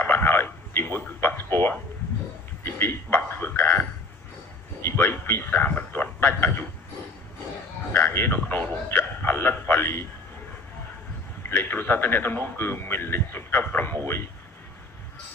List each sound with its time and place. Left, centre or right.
0.0 s radio: left
2.6 s a sound: left
4.8 s a man's voice: left
8.1 s a man's voice: left
11.4 s a man's voice: left